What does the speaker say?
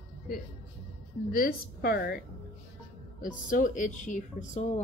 This part was so itchy for so